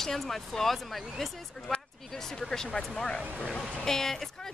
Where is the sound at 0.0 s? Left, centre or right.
Centre.